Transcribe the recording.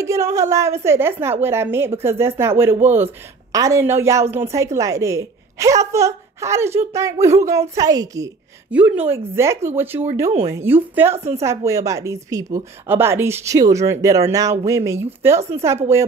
Get on her live and say, that's not what I meant because that's not what it was. I didn't know y'all was going to take it like that. Heifer, how did you think we were going to take it? You knew exactly what you were doing. You felt some type of way about these people, about these children that are now women. You felt some type of way.